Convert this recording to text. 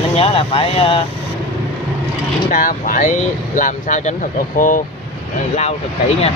Nên nhớ là chúng ta phải làm sao cho nó thật là khô, lau thật kỹ nha.